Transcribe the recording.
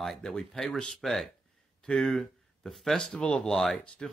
That we pay respect to the Festival of Lights, to